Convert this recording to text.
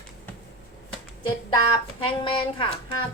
เจ็ดดาบ Hangman ค่ะห้า